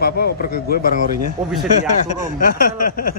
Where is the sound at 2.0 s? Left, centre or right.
Left.